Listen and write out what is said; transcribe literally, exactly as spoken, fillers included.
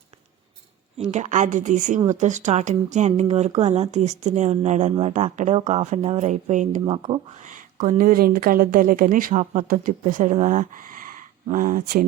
ఇంకా అది తీసి మొత్తం స్టార్టింగ్ నుంచి ఎండింగ్ వరకు అలా తీస్తూనే ఉన్నాడు అనమాట. అక్కడే ఒక half an hour అయిపోయింది మాకు. కొన్ని రెండు కళ్ళద్దాలే కానీ షాప్ మొత్తం తిప్పేశాడు మా మా చిన్న.